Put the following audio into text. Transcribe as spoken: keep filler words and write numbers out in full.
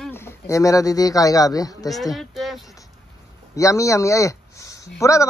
ये मेरा दीदी खाएगा अभी tasty, yummy yummy. ए पूरा।